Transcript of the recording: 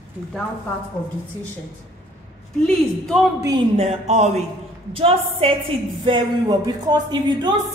The down part of the t-shirt. Please don't be in a hurry. Just set it very well, because if you don't